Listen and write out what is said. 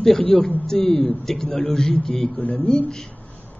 Supériorité technologique et économique.